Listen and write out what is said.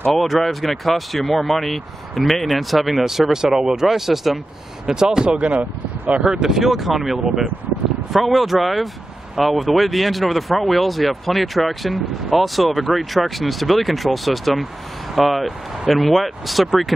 All-wheel drive is going to cost you more money in maintenance having to service that all-wheel drive system. It's also going to hurt the fuel economy a little bit. Front wheel drive, with the weight of the engine over the front wheels, you have plenty of traction. Also have a great traction and stability control system. In wet, slippery